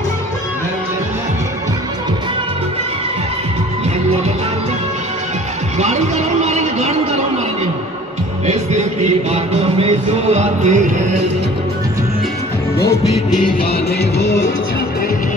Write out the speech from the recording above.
Garden का round मारेंगे, garden का राउंड मारेंगे। इस दिल की बातों में जो आते हैं वो भी दीवाने हो जाते हैं।